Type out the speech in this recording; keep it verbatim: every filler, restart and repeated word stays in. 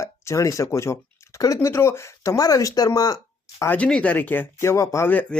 જાણી શકો છો. ખેડૂત મિત્રો, તમારા વિસ્તારમાં આજની તારીખે કેવા ભાવે?